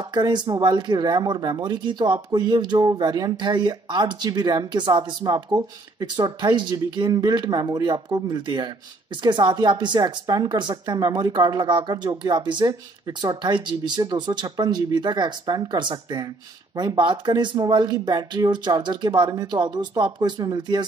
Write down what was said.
बात करें इस मोबाइल की रैम और मेमोरी की, तो आपको ये जो वेरिएंट है ये 8 GB RAM के साथ इसमें आपको 128 GB की इनबिल्ट मेमोरी आपको मिलती है। इसके साथ ही आप इसे एक्सपेंड कर सकते हैं मेमोरी कार्ड लगाकर, जो कि आप इसे 128 GB से 256 GB तक एक्सपेंड कर सकते हैं। वहीं बात करें इस मोबाइल की बैटरी और चार्जर के बारे में, तो दोस्तों आपको इसमें मिलती है।